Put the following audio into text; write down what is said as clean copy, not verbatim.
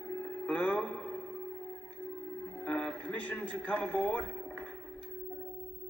Hello? Permission to come aboard?